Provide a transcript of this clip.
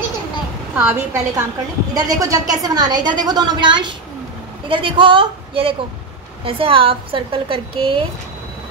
हाँ अभी पहले काम कर ले। इधर देखो जग कैसे बनाना है, इधर देखो दोनों विनाश, इधर देखो, ये देखो ऐसे हाफ सर्कल करके।